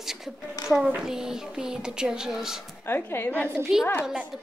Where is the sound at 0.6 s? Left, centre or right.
Left.